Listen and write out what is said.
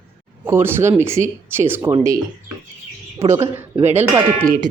కోర్సుగా మిక్సీ చేసుకోండి. ఇప్పుడు ఒక వెడల్పాటి ప్లేట్.